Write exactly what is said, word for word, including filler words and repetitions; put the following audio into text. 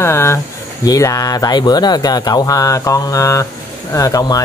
Vậy là tại bữa đó cậu con cậu mời.